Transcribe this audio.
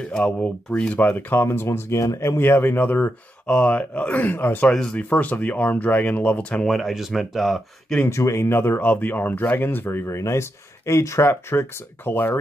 We'll breeze by the commons once again. And we have another, sorry, this is the first of the Armed Dragon, level 10 white. I just meant getting to another of the Armed Dragons. Very, very nice. A Traptrix Kalari.